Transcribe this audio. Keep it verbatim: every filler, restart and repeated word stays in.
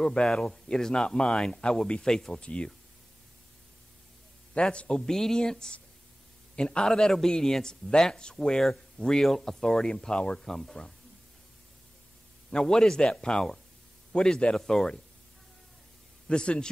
Your battle, it is not mine. I will be faithful to you. That's obedience. And out of that obedience, that's where real authority and power come from. Now, what is that power? What is that authority? The centurion